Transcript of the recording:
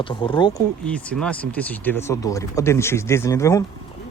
Року і ціна 7900 доларів. 1,6 дизельний двигун.